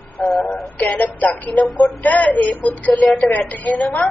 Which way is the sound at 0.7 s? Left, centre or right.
Left.